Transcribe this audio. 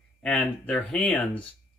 And their hands